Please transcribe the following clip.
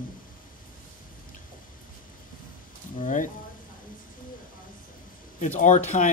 All right. R times T or R sub T? It's R times.